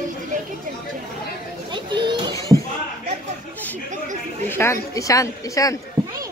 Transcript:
Ishant, Ishant, Ishant.